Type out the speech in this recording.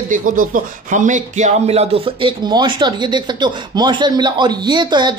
देखो दोस्तों हमें क्या मिला दोस्तों, एक मॉन्स्टर, ये देख सकते हो मॉन्स्टर मिला। और ये तो है।